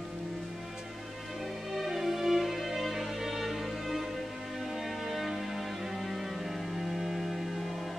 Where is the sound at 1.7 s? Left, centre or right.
Centre.